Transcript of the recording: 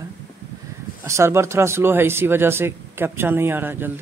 Server थोड़ा slow है, इसी वजह से कैप्चा नहीं आ रहा है जल्दी।